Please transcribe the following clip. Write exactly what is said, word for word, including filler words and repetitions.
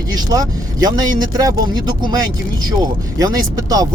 Підійшла, я в неї не требував ні документів, нічого. Я в неї спитав.